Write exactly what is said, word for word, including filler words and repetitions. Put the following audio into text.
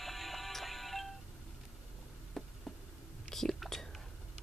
Cute.